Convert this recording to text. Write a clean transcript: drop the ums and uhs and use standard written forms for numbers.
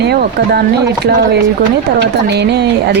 ఒక్కదాన్ని ఇట్లా వెళ్ళుకొని తర్వాత నేనే అది.